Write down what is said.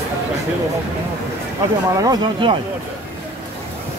Hello, how can I help you? Ah, sì, ma la cosa non ce l'hai?